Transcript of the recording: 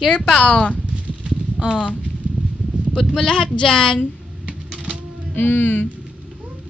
Here pa, oh. Oh. Put mo lahat dyan.